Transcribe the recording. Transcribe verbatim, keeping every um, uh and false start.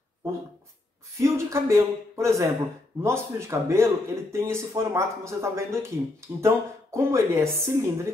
O fio de cabelo, por exemplo, nosso fio de cabelo, ele tem esse formato que você está vendo aqui. Então, como ele é cilíndrico,